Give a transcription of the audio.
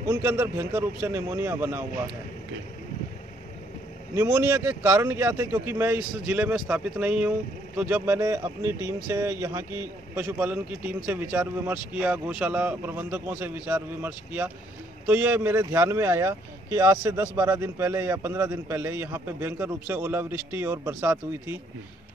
उनके अंदर भयंकर रूप से निमोनिया बना हुआ है। निमोनिया के कारण क्या थे, क्योंकि मैं इस ज़िले में स्थापित नहीं हूँ, तो जब मैंने अपनी टीम से, यहाँ की पशुपालन की टीम से विचार विमर्श किया, गौशाला प्रबंधकों से विचार विमर्श किया, तो ये मेरे ध्यान में आया कि आज से 10-12 दिन पहले या 15 दिन पहले यहाँ पे भयंकर रूप से ओलावृष्टि और बरसात हुई थी।